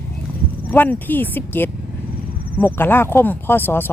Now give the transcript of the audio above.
วันที่ 17 มกราคม พศ.